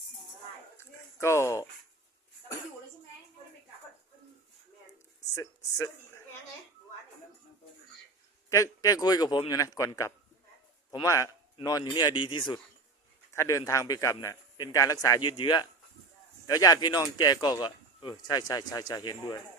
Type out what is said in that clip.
ก็ ไม่อยู่แล้วใช่ไหมไม่ได้ไปกลับ แกคุยกับผมอยู่นะก่อนกลับ ผมว่านอนอยู่เนี่ยดีที่สุด ถ้าเดินทางไปกลับเนี่ยเป็นการรักษายืดเยื้อ แล้วญาติพี่น้องแกก็เออใช่ใช่ใช่ใช่เห็นด้วย